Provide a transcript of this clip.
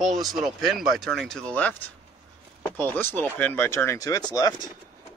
Pull this little pin by turning to the left. Pull this little pin by turning to its left.